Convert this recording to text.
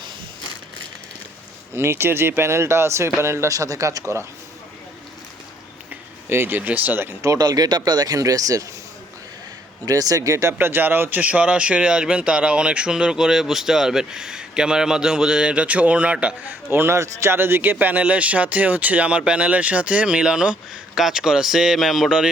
নিচের যে প্যানেলটা আছে ওই প্যানেলটার সাথে কাজ করা। এই যে ড্রেসটা দেখেন, টোটাল গেট আপটা দেখেন ড্রেসের গেট আপটা যারা হচ্ছে সরাসরি আসবেন তারা অনেক সুন্দর করে বুঝতে পারবেন, ক্যামেরার মাধ্যমে বোঝা যায়। এটা হচ্ছে ওড়নাটা, ওড়নার চারিদিকে প্যানেলের সাথে হচ্ছে আমার প্যানেলের সাথে মিলানো কাজ করা, সেম এমব্রয়ডারি।